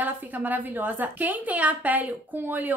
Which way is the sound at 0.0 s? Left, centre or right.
Right.